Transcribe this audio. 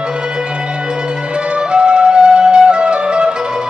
(no speech)